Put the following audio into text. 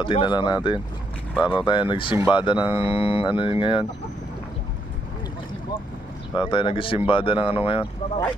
Pati na lang natin. Para tayo nagsimbada ng ano yun ngayon. Para tayo nagsimbada ng ano ngayon.